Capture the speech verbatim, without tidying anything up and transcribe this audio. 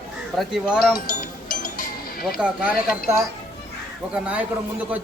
ప్రతి వారం ఒక కార్యకర్త, ఒక నాయకుడు ముందుకు.